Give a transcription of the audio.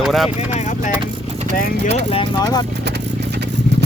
ดูนะครับ ง่ายๆครับแรงเยอะแรงน้อยก็